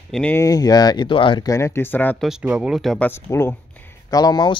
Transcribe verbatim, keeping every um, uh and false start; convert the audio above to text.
Ini ya itu harganya di seratus dua puluh dapat sepuluh. Kalau mau